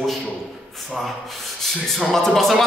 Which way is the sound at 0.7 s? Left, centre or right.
Centre.